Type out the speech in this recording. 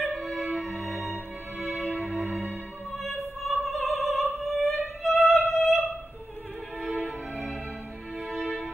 Al favor della notte.